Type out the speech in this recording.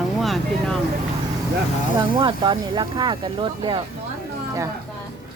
งัวพี่น้อง เนื้องัวตอนนี้ราคากันลดแล้ว จ้ะ